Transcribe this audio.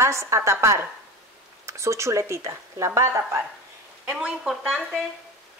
Vas a tapar sus chuletitas, las va a tapar. Es muy importante.